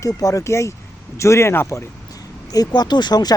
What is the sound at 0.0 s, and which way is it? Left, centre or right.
Speech, left.